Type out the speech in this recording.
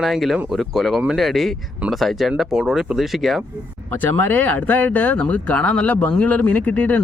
ആണെങ്കിലും ഒരു കൊലകൊമ്പിന്റെ അടി നമ്മുടെ സൈച്ചേട്ടന്റെ പോളോടി പ്രതീക്ഷിക്കാം. മച്ചന്മാരെ, അടുത്തായിട്ട് നമുക്ക് കാണാൻ നല്ല ഭംഗിയുള്ളൊരു മീനെ കിട്ടിയിട്ടുണ്ട്.